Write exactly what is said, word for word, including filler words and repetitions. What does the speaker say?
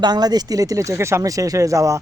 বাংলাদেশ তিলে তিলে চোখের সামনে শেষ হয়ে যাওয়া।